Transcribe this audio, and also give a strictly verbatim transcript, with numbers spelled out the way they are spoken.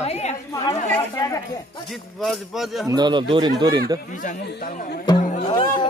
ल ल दोरिन दोरिन त।